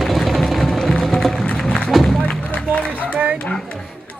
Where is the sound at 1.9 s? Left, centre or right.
Centre.